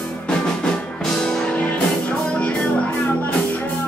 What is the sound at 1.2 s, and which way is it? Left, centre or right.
Music, centre.